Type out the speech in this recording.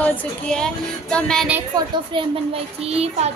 हो चुकी है। तो मैंने एक फ़ोटो फ्रेम बनवाई थी।